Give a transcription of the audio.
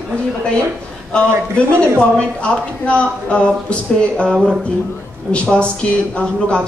मुझे ये बताइए, विमेन एम्पावरमेंट आप कितना उस पर वो रखती हैं विश्वास की हम लोग।